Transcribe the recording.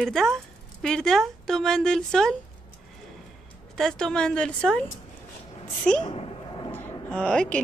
¿Verdad? ¿Verdad? ¿Tomando el sol? ¿Estás tomando el sol? ¿Sí? Ay, qué